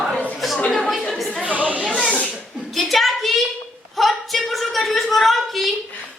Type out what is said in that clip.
Szkoda moich diamentu. Dzieciaki, chodźcie poszukać łyżworolki.